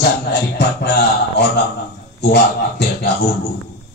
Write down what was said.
Daripada orang tua kita dahulu.